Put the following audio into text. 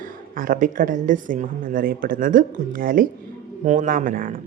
അറബിക്കടലിന്റെ സിംഹം എന്നറിയപ്പെടുന്നത് കുഞ്ഞാലി മൂന്നാമനാണ്.